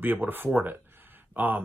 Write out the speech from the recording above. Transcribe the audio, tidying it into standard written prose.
Be able to afford it.